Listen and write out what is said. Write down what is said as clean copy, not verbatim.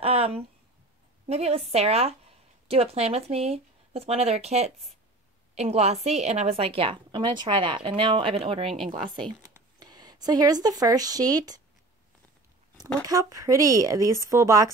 maybe it was Sarah, do a plan with me with one of their kits in glossy, and I was like, yeah, I'm going to try that. And now I've been ordering in glossy. So here's the first sheet. Look how pretty these full box